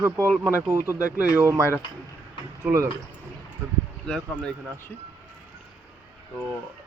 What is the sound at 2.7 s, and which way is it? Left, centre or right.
Speech, right.